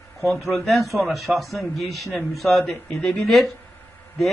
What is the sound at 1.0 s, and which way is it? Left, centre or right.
Speech, centre.